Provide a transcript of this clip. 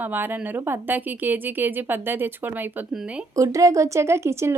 మా వారన్నారు. పద్దాకి KG KG పద్దా తెచ్చుకోవడం అయిపోతుంది. ఉడ్రేకి వచ్చాక కిచెన్.